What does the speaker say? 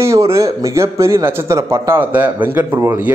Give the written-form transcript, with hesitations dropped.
ஒரு மிகப்பெரிய நட்சத்திர பட்டாளத்தை வெங்கட் பிரபு.